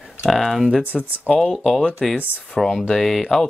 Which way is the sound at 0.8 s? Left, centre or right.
Right.